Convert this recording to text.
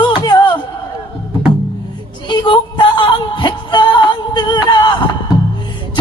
지국땅 백성들아.